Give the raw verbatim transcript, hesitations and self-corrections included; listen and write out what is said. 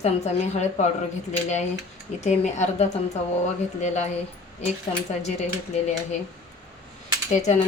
चमचा मी हळद पावडर घेतलेली आहे. इथे मी अर्धा चमचा ओवा घेतलेला आहे, एक चमचा जिरे घेतलेले आहे. त्याच्यानंतर.